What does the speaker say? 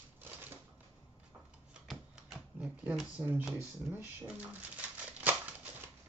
Nick Jensen, Jason Mission.